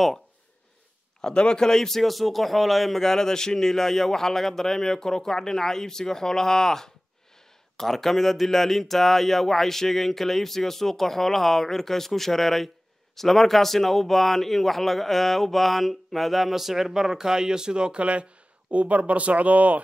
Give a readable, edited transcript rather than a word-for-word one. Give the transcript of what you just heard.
Haddaba kala iibsiga suuqa xoolaha ee magaalada Shiniile ayaa waxaa laga dareemaya korokoc dhinaca iibsiga xoolaha. Qaar ka mid a dilaaliinta ayaa waxay sheegeen in kala iibsiga suuqa xoolaha oo cirka isku shareeray, islamarkaasina u baahan in wax u baahan, maadaama sicir bararka iyo sidoo kale uu barbar socdo.